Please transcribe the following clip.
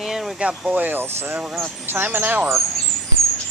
And we got boiled, so we're going to time an hour.